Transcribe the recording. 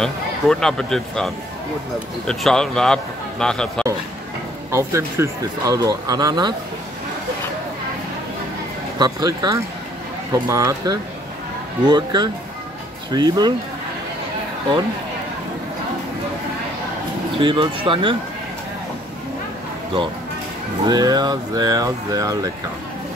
Guten Appetit, Franz. Guten Appetit. Jetzt schalten wir ab nachher. Auf dem Tisch ist also Ananas, Paprika, Tomate, Gurke, Zwiebel und Zwiebelstange. So, sehr, sehr, sehr lecker.